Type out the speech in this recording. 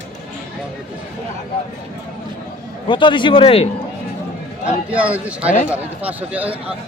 কত দিছি পরে? আমি টিয়া হয়েছে 60,000, এই যে 500 টাকা।